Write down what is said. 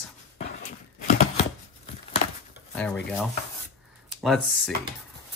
There we go. Let's see.